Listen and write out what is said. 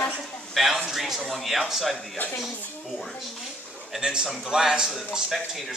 Boundaries along the outside of the ice, boards, and then some glass so that the spectators